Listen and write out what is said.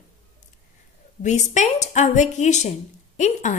We spent our vacation in our